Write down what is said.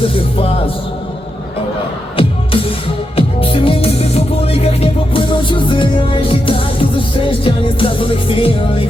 Twarz. Przy mnie nigdy po polikach nie popłyną ci łzy, a jeśli tak, to ze szczęścia, nie straconych chwil.